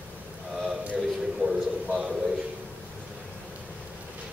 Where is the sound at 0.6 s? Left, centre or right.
Centre.